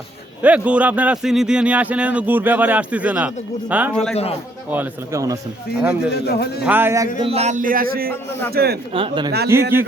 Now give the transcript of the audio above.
এ গুড় আপনারা চিনি দিয়ে নিয়ে আসেন, এখন গুড় ব্যাপারে আসতেছে না। হ্যাঁ, ওয়ালাইকুম সালাম, কেমন আছেন? আলহামদুলিল্লাহ ভাই, একদম লাল নিয়ে আসি, বুঝছেন? হ্যাঁ, কি কি?